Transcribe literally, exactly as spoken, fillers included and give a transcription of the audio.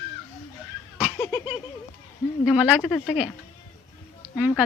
হুম, ধোমা লাগছে তোর থেকে? আমার।